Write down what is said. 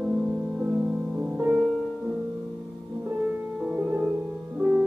(no speech)